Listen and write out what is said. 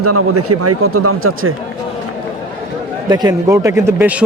জানাবো, দেখি ভাই কত দাম চাচ্ছে। দেখেন গরুটা কিন্তু বেশ।